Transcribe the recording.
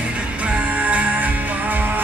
(no speech)